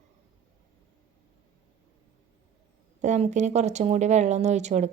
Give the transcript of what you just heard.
അപ്പോൾ നമുക്കിനി കുറച്ചും കൂടി വെള്ളം ഒന്ന് ഒഴിച്ചു കൊടുക്കാം.